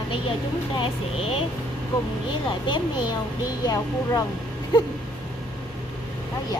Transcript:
Bây giờ chúng ta sẽ cùng với lại bé mèo đi vào khu rừng. Có.